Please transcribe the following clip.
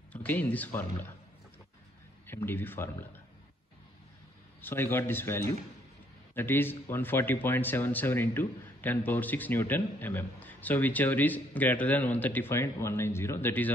Okay, in this formula, MDV formula. So I got this value, that is 140.77 into 10 power 6 Newton mm. So whichever is greater than 135.190, that is